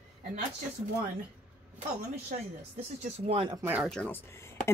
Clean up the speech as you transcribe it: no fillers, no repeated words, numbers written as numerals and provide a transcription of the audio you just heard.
And that's just one. Oh, let me show you this. This is just one of my art journals. And